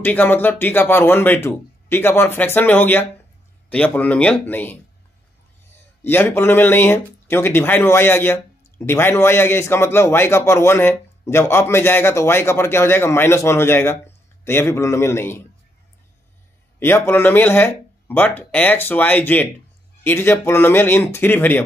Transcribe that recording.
T का मतलब T का पावर 1/2, टी का पावर फ्रैक्शन में हो गया, तो यह पॉलिनोमियल नहीं है। यह भी पॉलिनोमियल नहीं है क्योंकि डिवाइड में y आ गया, डिवाइड में y आ गया, इसका मतलब y का पावर 1 है, जब अप में जाएगा तो y का पावर क्या हो जाएगा, -1 हो जाएगा, तो यह भी पॉलिनोमियल नहीं है। यह पॉलिनोमियल है but x y z, it is a polynomial in 3 variable.